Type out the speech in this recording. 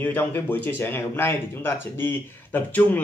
Như trong cái buổi chia sẻ ngày hôm nay thì chúng ta sẽ đi tập trung.